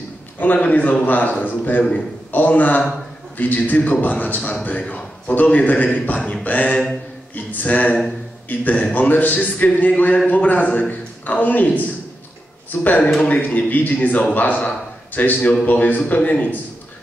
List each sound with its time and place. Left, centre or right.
0.4 s a man's voice: left
12.8 s a man's voice: left